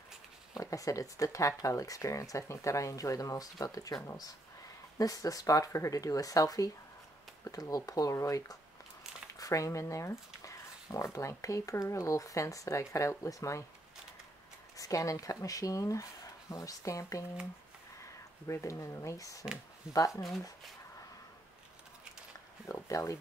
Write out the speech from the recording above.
Like I said, it's the tactile experience I think that I enjoy the most about the journals. This is a spot for her to do a selfie with a little Polaroid frame in there. More blank paper, a little fence that I cut out with my ScanNCut machine. More stamping, ribbon and lace and buttons. Little belly